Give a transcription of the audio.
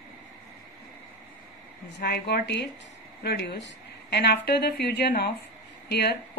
Zygote is produced, and after the fusion of here